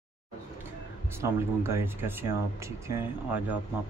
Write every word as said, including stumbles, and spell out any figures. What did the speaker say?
अस्सलाम वालेकुम गाइस, कैसे हैं आप? ठीक हैं। आज आप।